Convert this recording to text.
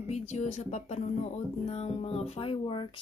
Video sa papanunood ng mga fireworks.